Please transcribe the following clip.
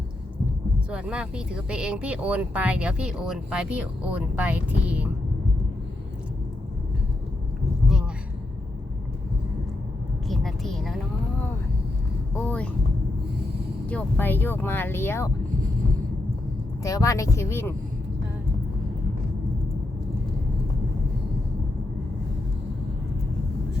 ส่วนมากพี่ถือไปเองพี่โอนไป เดี๋ยวพี่โอนไปพี่โอนไปที นี่ไง กี่นาทีแล้วเนาะ โอ้ย โยกไปโยกมาเลี้ยว แถวบ้านไอ้เควิน ใช่